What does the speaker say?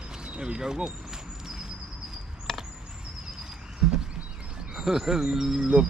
Here we go, look. Love.